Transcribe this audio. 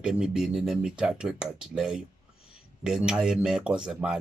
Emibini nemithathu egqithileyo ngenxa yeemeko zemali.